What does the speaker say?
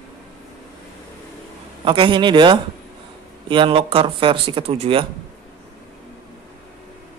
Oke, ini dia iUnlocker versi ketujuh ya.